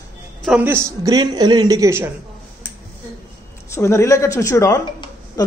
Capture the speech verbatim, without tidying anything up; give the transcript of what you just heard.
from this green L E D indication. So when the relay gets switched on, the